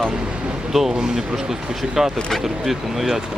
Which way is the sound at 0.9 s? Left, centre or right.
Right.